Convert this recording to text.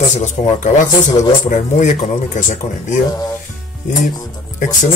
Se los pongo acá abajo, se los voy a poner muy económicas ya con envío. Y excelente.